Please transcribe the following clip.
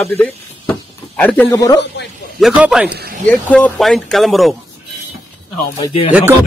சாப்பிட்டுட்டு அடுத்து எங்க போறோம்? Echo point. Echo point கிளம்புறோம். எக்கோ.